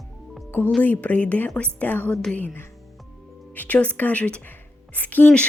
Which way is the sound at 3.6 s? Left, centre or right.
Left.